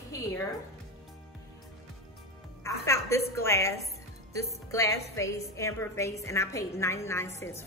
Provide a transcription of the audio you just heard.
Here, I found this glass vase, amber vase, and I paid 99 cents.